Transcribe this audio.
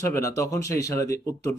হবে না, তখন সে ইশারা দিয়ে উত্তর।